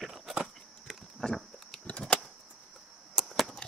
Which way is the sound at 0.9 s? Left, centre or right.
Centre.